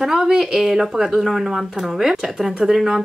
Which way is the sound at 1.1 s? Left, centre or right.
Centre.